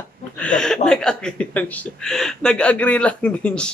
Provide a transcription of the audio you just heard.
Nag-agree lang siya. Nag-agree lang din siya.